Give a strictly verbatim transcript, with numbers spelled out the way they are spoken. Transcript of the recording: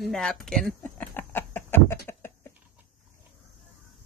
Napkin.